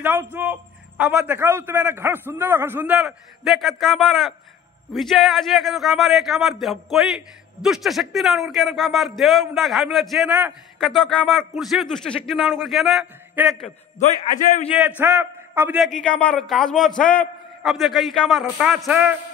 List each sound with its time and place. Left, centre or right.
0.0 s a man's voice: centre
13.9 s a man's voice: left
14.7 s a man's voice: centre